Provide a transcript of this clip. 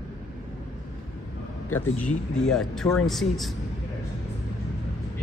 Got the touring seats.